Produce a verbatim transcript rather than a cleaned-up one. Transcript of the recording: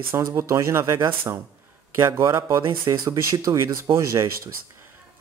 São os botões de navegação, que agora podem ser substituídos por gestos.